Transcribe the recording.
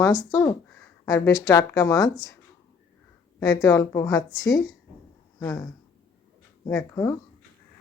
মাছ তো, আর বেশ টাটকা মাছ, তাইতে অল্প ভাজছি। হ্যাঁ দেখো।